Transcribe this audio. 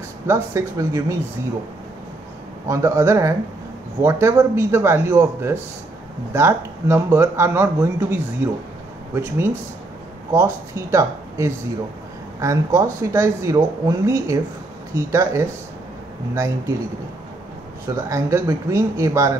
Plus 6 will give me 0. On the other hand, whatever be the value of this, that number are not going to be 0, which means cos theta is 0, and cos theta is 0 only if theta is 90 degree. So the angle between A bar and